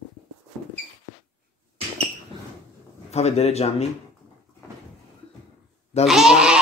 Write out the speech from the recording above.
Fa vedere Gianni. Dal di là.